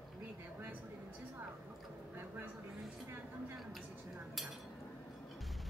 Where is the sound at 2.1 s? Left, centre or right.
Right.